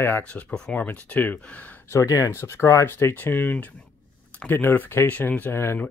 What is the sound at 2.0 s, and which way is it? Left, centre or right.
Speech, left.